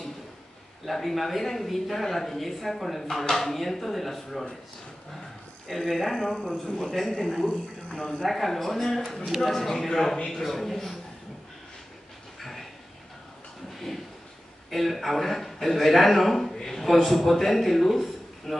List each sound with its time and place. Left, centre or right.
0.8 s speech: centre
5.7 s speech: centre
8.2 s speech: centre
10.1 s speech: centre
10.4 s speech: centre
12.4 s a sound: centre
14.7 s a man's voice: centre